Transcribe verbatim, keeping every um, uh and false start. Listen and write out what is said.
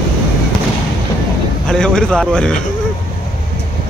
അളിയ ഒരു സാധനം.